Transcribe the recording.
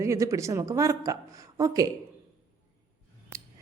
ഇത് പിടിച്ച് നമുക്ക് വറുക്കാം. ഓക്കെ.